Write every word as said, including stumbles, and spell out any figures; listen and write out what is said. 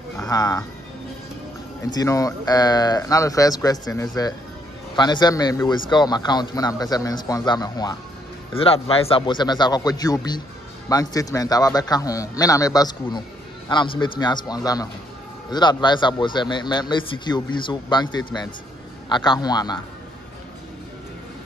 Aha. Nti no, ɛɛ na my first question is sɛ, fa ne sɛ me mewɔ sika wɔ my account mu na mpɛ sɛ me sponsor me ho a, is it advisable sɛ mɛsa akɔkɔgye obi bank statement aba bɛka ho? Me na meba school no, ɛna mo sɛ mɛtumi asponsor me ho. Is it advisable sɛ me me me seek obi nso bank statement aka ho ana?